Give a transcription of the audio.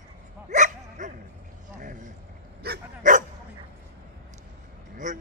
Wacht. Wacht. Kom hier.